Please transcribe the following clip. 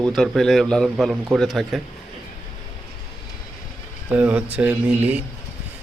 কবুতর পেলে লালন পালন করে থাকে। তো হচ্ছে মিলি।